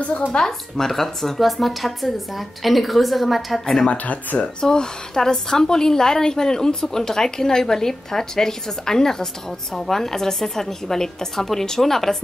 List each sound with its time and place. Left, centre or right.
0.3 s speech: centre
3.9 s speech: left
4.6 s a woman's voice: centre